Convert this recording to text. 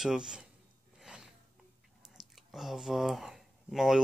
Of Molly.